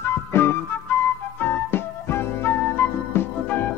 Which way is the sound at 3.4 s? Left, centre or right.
Left.